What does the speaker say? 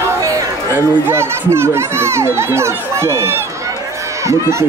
And we got two racing again going strong. Look at this.